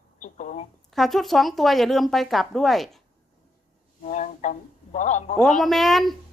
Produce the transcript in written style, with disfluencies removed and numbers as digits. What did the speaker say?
ชุดตัวนี้ ค่ะชุดสองตัวอย่าลืมไปกลับด้วย แม่นกันบ่อันบน โอ้มาแมน